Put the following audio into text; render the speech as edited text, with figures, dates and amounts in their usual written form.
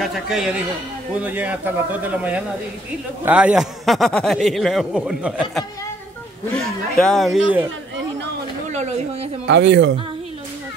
Aquella dijo, uno llega hasta las 2 de la mañana, dije. Ah, ya. Y luego uno. Ya había. Y no, Lulo lo dijo en ese momento. Ah, dijo. Ah, sí, lo dijo.